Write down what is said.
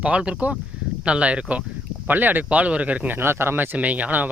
பால் இருக்கும், நல்லா இருக்கும். பள்ளையாடுக்கு பால் வர்க்கம் இருக்குங்க, நல்லா தரமாக மேய்ங்க. ஆனால்.